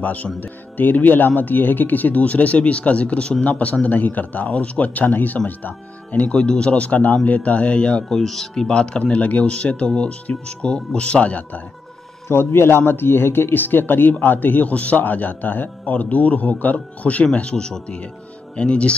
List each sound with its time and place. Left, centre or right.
0.0 s speech: left
6.3 s a man's voice: centre
8.1 s a man's voice: centre; by 11.6 s left
12.3 s a man's voice: left